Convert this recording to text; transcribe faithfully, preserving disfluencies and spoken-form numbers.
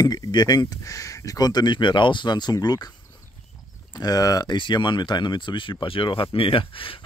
gehängt. Ich konnte nicht mehr raus. Dann zum Glück äh, ist jemand mit einem Mitsubishi Pajero, hat mir